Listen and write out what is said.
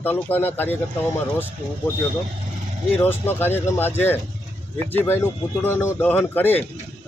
તાલુકાના કાર્યકર્તાઓમાં રોષ ઊભો થયો હતો. એ રોષનો કાર્યક્રમ આજે હીરજીભાઈનું પૂતળાનું દહન કરી.